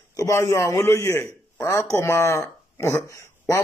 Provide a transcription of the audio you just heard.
Tó bá yan àwọn olóyè ẹ̀, wọ́n á kọ̀ máa wọ́n á.